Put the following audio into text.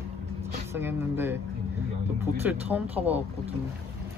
탑승했는데 보트를 처음 타봐갖고 좀.